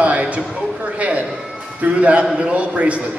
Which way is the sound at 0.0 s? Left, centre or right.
Right.